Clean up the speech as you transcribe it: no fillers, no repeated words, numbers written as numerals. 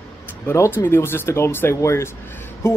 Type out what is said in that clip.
But ultimately, it was just the Golden State Warriors who